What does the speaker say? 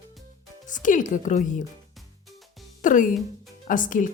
Скільки кругів? Три. А скільки